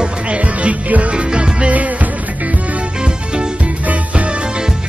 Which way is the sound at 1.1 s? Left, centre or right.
Right.